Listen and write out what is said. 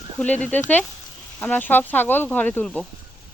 খুলে দিতেছে, আমরা সব ছাগল ঘরে তুলবো।